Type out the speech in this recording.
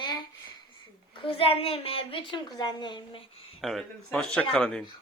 Kuzenlerime, bütün kuzenlerime. Evet. Hoşça kalın deyin.